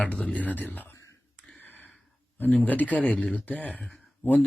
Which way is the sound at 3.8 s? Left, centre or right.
Centre.